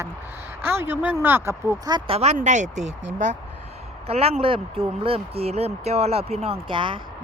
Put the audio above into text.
เอ้า อยู่เมืองนอกก็ปลูกทานตะวันได้ติ เห็นบ่ กำลังเริ่มจูม เริ่มจี เริ่มจ่อแล้วพี่น้องจ๋า